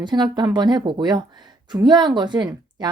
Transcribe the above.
생각도 한번 해보고요. 중요한 것은